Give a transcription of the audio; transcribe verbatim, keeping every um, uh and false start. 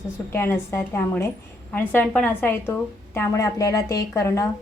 सुट्ट्या नसतात त्यामुळे, आणि सण पण असा येतो त्यामुळे आपल्याला ते करणं.